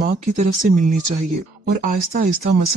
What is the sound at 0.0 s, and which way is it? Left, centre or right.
Speech, right.